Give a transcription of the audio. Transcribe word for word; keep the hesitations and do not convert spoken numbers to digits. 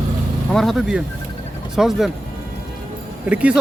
আমার হাতে দিয়েন, সস দেন। এটা কি?